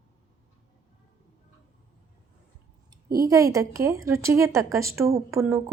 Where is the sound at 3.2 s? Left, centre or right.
Centre.